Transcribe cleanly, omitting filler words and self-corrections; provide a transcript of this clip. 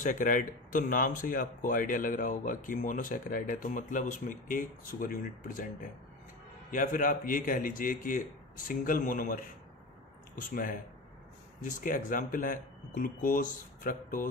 Monosaccharide तो नाम से ही आपको आइडिया लग रहा होगा कि मोनोसैकेराइड है तो मतलब उसमें एक sugar unit present है, या फिर आप ये कह लीजिए कि सिंगल मोनोमर उसमें है, जिसके एग्जाम्पल हैं ग्लूकोज, फ्रक्टोज।